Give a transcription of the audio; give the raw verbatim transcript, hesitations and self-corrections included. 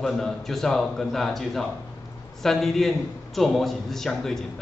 分呢，就是要跟大家介绍三 D 列印做模型是相对简单。